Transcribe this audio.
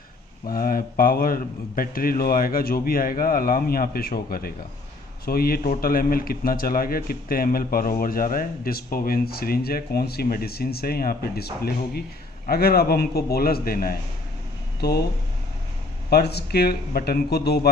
Power battery low आएगा, जो भी आएगा अलार्म यहाँ पे शो करेगा। सो ये टोटल ml कितना चला गया, कितने ml पर ओवर जा रहा है, डिस्पोवेन सिरिंज है, कौन सी मेडिसिन है, यहाँ पे डिस्प्ले होगी। अगर अब हमको बोलस देना है तो पर्ज के बटन को दो बार।